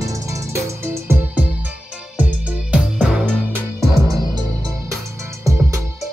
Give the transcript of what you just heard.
(no speech)